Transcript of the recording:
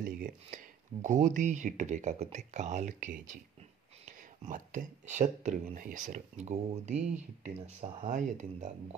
ಗೋಧಿ ಹಿಟ್ಟು ಬೇಕಾಗುತ್ತೆ 1/4 kg. ಮತ್ತು ಶತ್ರುವಿನ ಹೆಸರು. ಗೋಧಿ ಹಿಟ್ಟಿನ ಸಹಾಯದಿಂದ.